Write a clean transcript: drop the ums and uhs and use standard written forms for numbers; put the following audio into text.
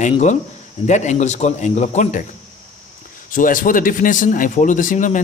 Angle, and that angle is called angle of contact. So as for the definition, I follow the similar manner.